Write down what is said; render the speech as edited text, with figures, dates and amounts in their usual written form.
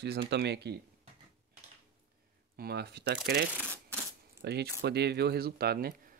Utilizando também aqui uma fita crepe pra gente poder ver o resultado, né?